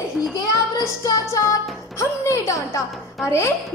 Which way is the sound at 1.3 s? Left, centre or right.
Left.